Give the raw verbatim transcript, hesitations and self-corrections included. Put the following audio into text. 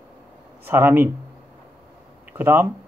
사람인, 그 다음.